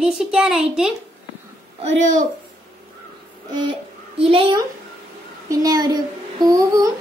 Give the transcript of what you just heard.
പരീക്ഷിക്കാനായിട്ട് ഒരു ഇലയും പിന്നെ ഒരു പൂവും.